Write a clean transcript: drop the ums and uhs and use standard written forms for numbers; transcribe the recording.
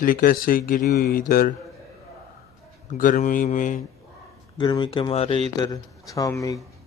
कैसे गिरी हुई इधर गर्मी में, गर्मी के मारे इधर छांव में।